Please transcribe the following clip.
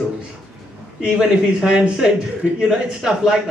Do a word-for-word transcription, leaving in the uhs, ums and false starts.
Even if his hand said, you know, it's stuff like that.